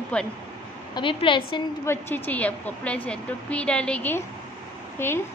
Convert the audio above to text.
अभी प्लेसेंट बच्चे चाहिए आपको, प्लेसेंट तो पी डालेंगे, फिर।